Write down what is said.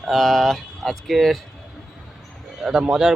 আজকের একটা মজার।